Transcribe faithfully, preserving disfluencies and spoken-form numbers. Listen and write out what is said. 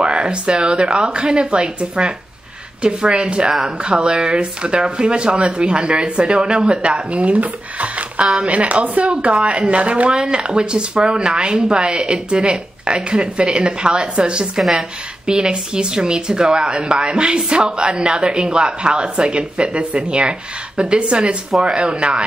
So they're all kind of like different, different um, colors, but they're pretty much all in the three hundred, so I don't know what that means. Um, and I also got another one, which is four oh nine, but it didn't, I couldn't fit it in the palette, so it's just gonna be an excuse for me to go out and buy myself another Inglot palette so I can fit this in here. But this one is four oh nine.